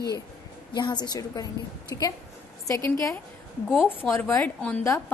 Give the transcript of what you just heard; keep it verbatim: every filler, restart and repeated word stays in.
ये यहाँ से शुरू करेंगे, ठीक है। सेकंड क्या है, go forward on the.